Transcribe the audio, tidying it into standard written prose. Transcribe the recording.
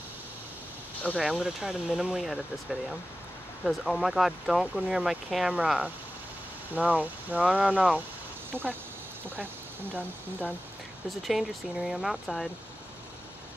Okay, I'm gonna try to minimally edit this video because, oh my god, don't go near my camera. No, no, no, no. Okay, I'm done, I'm done. There's a change of scenery, I'm outside.